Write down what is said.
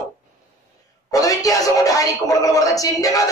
പൊതുവ്യത്യാസം കൊണ്ട് ഹരിക്കുമ്പോൾ നിങ്ങൾ വെറുതെ ചിഹ്നങ്ങൾ.